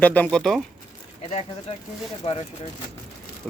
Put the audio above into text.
এটার দাম কত? এটা 1000 টাকা কেজি, এটা 1200 টাকা কেজি।